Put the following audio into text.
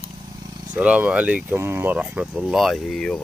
السلام عليكم ورحمة الله.